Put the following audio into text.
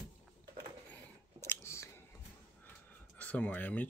Some more image.